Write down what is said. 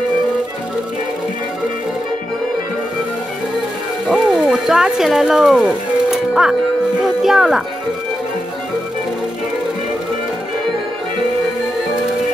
哦，抓起来喽！哇，又掉了。